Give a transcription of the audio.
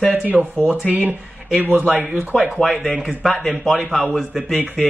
13 or 14. It was quite quiet then, because back then BodyPower was the big thing.